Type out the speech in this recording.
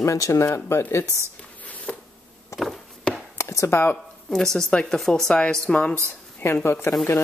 Mention that, but it's about, this is like the full-size mom's handbook that I'm gonna